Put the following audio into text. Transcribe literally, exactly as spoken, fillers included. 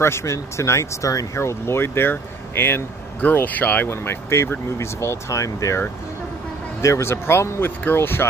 Freshman Tonight, starring Harold Lloyd there, and Girl Shy, one of my favorite movies of all time there. There was a problem with Girl Shy.